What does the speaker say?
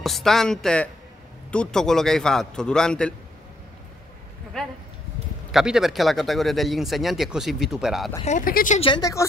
Nonostante tutto quello che hai fatto durante il... Va bene. Capite perché la categoria degli insegnanti è così vituperata? Perché c'è gente così.